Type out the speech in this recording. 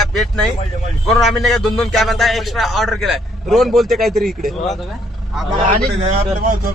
भेट नाही, म्हणून आम्ही नाही का दोन दोन कॅब आता एक्स्ट्रा ऑर्डर केलाय. रोहन बोलते काहीतरी इकडे.